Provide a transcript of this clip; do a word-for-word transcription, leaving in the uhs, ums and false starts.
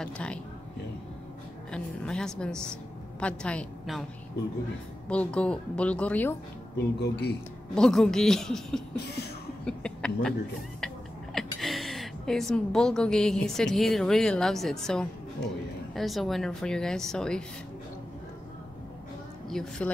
Thai. Yeah. And my husband's pad Thai now. Bulgogi. Bulgo Bulgorio? Bulgogi. Bulgogi. Murdered him. He's bulgogi. He said he really loves it. So Oh yeah. there's a winner for you guys. So if you feel like